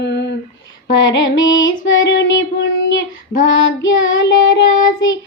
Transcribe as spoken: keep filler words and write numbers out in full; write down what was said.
పరమేశ్వరుని పుణ్య భాగ్యాల రాశి.